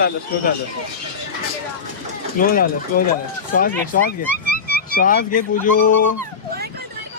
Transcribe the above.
झालं, स्लो झालं, स्लो झालं, स्लो झालं. श्वास घे, श्वास घे, श्वास घे पूजू.